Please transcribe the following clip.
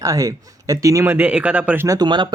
आहे. या तिन्हीमध्ये एखादा प्रश्न तुम्हाला.